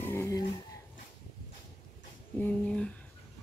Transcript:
Ayan. Yan.